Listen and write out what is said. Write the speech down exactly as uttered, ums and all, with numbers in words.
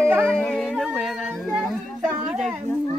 Nĩ wega.